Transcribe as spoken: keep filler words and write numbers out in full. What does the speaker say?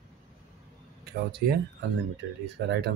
क्या होती है? अनलिमिटेड। इसका राइट।